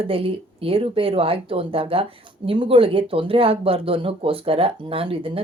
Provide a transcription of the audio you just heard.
ಏರುಪೇರು ಆಯಿತು ಅಂದಾಗ ನಿಮ್ಗಳಿಗೆ ತೊಂದರೆ ಆಗಬಾರ್ದು ಅನ್ನೋಕ್ಕೋಸ್ಕರ ನಾನು ಇದನ್ನು.